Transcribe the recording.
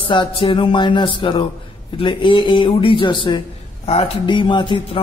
7 છે, એનું માઇનસ કરો એટલે એ એ ઉડી જશે. 8 ડી માંથી 3.